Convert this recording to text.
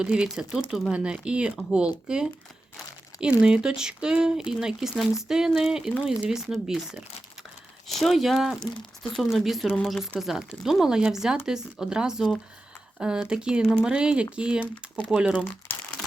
Дивіться, тут у мене і голки, і ниточки, і на якісь намистини, і, ну, і, звісно, бісер. Що я стосовно бісеру можу сказати? Думала я взяти одразу такі номери, які по кольору.